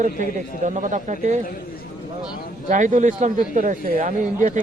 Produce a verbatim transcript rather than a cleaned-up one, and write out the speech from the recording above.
থেকে দেখছি, ধন্যবাদ আপনাকে। জাহিদুল ইসলাম যুক্ত রয়েছে, আমি ইন্ডিয়া থেকে।